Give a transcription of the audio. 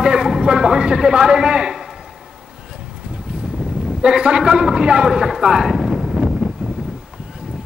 के उज्जवल भविष्य के बारे में एक संकल्प की आवश्यकता है।